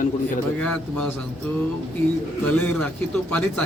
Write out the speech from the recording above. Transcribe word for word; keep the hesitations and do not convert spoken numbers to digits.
हे बघा, तुम्हाला सांगतो की तले राखी तो पाणी.